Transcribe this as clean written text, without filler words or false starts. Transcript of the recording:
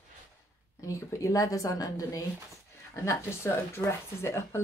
And you can put your leathers on underneath, and that just sort of dresses it up a